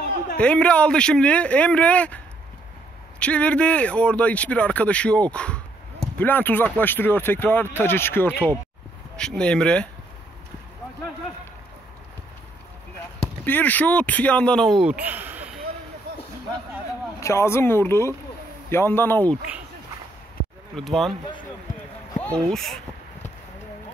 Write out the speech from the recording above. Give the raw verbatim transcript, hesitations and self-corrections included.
Emre aldı şimdi. Emre çevirdi. Orada hiçbir arkadaşı yok. Bülent uzaklaştırıyor tekrar. Taca çıkıyor top. Şimdi Emre. Bir şut yandan avut. Kazım vurdu. Yandan avut. Rıdvan. Oğuz.